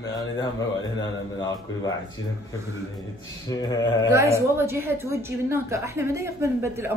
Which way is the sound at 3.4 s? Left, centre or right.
Centre.